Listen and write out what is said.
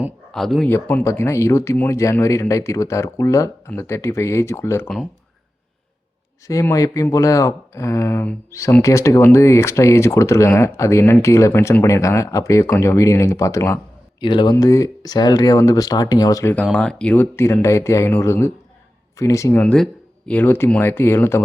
அதுவும் எப்போன்னு பார்த்தீங்கன்னா 23 ஜனவரி 2026க்குள்ளே அந்த 35 ஏஜுக்குள்ளே இருக்கணும். சேமாக எப்பயும் போல் சம் கேஸ்ட்டுக்கு வந்து எக்ஸ்ட்ரா ஏஜ் கொடுத்துருக்காங்க. அது என்னென்னு கீழே மென்ஷன் பண்ணியிருக்காங்க. அப்படியே கொஞ்சம் வீடியோ நீங்கள் பார்த்துக்கலாம். இதில் வந்து சேலரியாக வந்து இப்போ ஸ்டார்டிங் எவ்வளோ சொல்லியிருக்காங்கன்னா 22,500லேருந்து ஃபினிஷிங் வந்து 73,750.